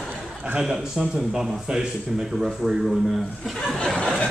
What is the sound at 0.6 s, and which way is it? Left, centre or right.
A man's voice, centre.